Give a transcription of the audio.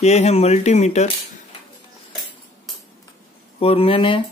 ये है मल्टीमीटर और मैंने